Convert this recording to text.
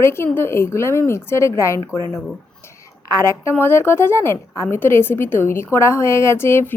কিন্তু এইগুলো আমি মিক্সচারে গ্রাইন্ড করে নেব। আর একটা মজার কথা জানেন, আমি তো রেসিপি তৈরি করা হয়ে গেছে।